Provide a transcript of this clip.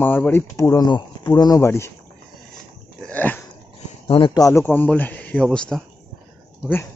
মামার বাড়ি পুরনো পুরনো বাড়ি, এখন একটু আলো কম বলে এই অবস্থা। ওকে।